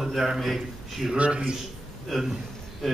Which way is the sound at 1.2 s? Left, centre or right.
Right.